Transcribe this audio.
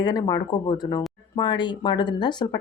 ಬೇಗನೆ ಮಾಡ್ಕೋಬೋದು ನಾವು. ಕಟ್ ಮಾಡಿ ಮಾಡೋದ್ರಿಂದ ಸ್ವಲ್ಪ.